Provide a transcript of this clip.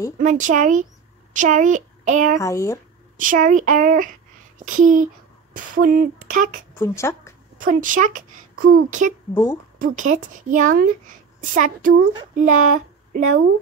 Mencari, cari air, Air. Cari air ke puncak Puncak. Puncak bukit Bu. Bukit yang satu lalu.